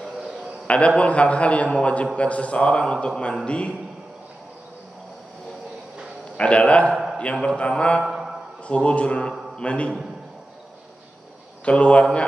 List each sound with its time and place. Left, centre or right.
0.7 s a man's voice: left
6.3 s a man's voice: left
8.0 s a sound: centre
8.6 s a man's voice: left
11.6 s a man's voice: left